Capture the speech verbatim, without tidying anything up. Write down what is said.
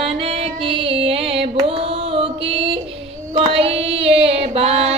की भूखी कोई।